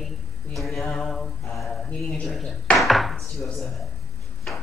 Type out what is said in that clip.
We are now meeting adjourned. It's 2:07.